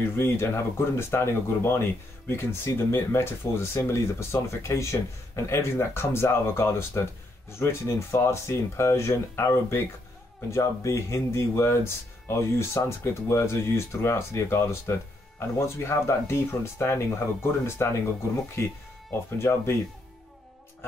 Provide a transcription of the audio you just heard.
We read and have a good understanding of Gurbani, we can see the metaphors, the similes, the personification, and everything that comes out of Akal Ustat. It's written in Farsi, in Persian, Arabic, Punjabi, Hindi words are used, Sanskrit words are used throughout Sri Akal Ustat. And once we have that deeper understanding, we have a good understanding of Gurmukhi, of Punjabi,